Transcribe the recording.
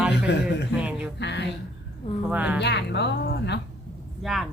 ายไปเลย แม่นอยู่ หาย เพราะว่า เพิ่นย้านบ่เนาะ ย่าน